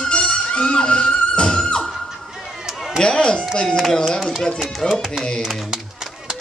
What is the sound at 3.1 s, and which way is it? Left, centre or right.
Chopping, left.